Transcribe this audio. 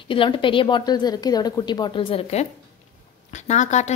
இதில் வந்துட்டு பெரிய பாட்டில்ஸ் இருக்குது, இதோட குட்டி பாட்டில்ஸ் இருக்குது. நான் காட்டுற.